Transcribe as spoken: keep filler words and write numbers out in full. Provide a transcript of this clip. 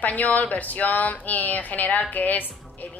Español, versión en general, que es el